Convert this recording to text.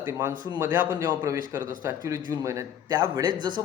ते मान्सूनमध्ये आपण जेव्हा प्रवेश करत असतो, ॲक्च्युली जून महिन्यात, त्यावेळेस जसं.